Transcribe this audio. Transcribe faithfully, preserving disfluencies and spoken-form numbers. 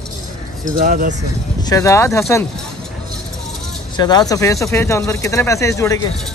शहजाद हसन। शहजाद हसन। शहजाद, सफ़ेद सफ़ेद जानवर, कितने पैसे इस जोड़े के?